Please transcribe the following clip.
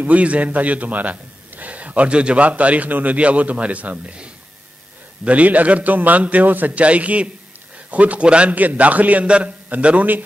वही जहन था जो तुम्हारा है, और जो जवाब तारीख ने उन्हें दिया वो तुम्हारे सामने है। दलील अगर तुम मांगते हो सच्चाई की, खुद कुरान के दाखिली अंदर अंदरूनी।